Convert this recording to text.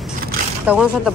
The ones with the